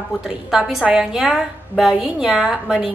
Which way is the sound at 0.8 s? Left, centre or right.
Right.